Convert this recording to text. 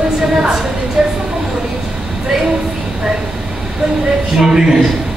În general, când încerci să comunici, vrei un feedback, întrebi Și nu-l primești.